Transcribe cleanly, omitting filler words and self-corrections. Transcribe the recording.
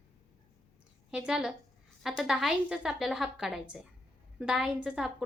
हे झालं. आता 10 इंचचा आपल्याला हाफ काढायचं आहे. 10 इंचचा हाफ.